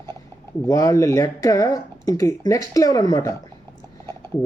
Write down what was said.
వాళ్ళ లెక్క ఇంక నెక్స్ట్ లెవెల్ అనమాట.